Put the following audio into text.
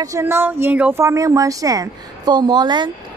Professional in-row farming machine for Molen.